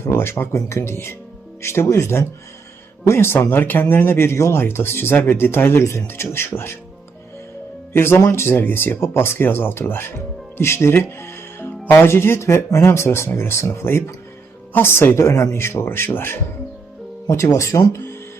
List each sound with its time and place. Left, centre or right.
0.0 s speech: left
7.9 s speech: left
11.6 s speech: left
17.2 s speech: left